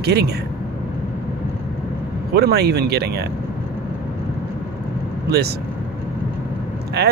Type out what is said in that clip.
Getting at? What am I even getting at? Listen.